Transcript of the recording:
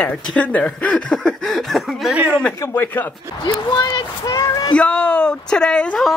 Get in there. Maybe it'll make him wake up. Do you want a carrot? Yo, today's